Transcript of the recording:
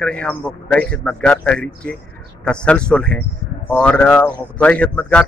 रहे हैं हम खुदाई खिदमतगार तहरीक के तसलसल हैं और खुदाई खिदमतगार।